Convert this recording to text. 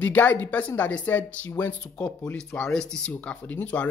The guy, the person that they said she went to call police to arrest TC Okafor, they need to arrest.